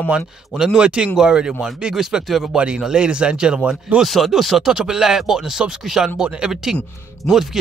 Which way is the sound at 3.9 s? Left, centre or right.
Centre.